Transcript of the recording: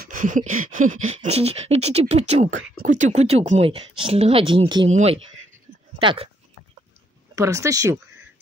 Кутюк, кутюк, кутюк мой, сладенький мой. Так, порастащил.